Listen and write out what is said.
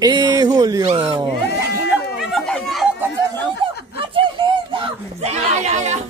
Y Julio.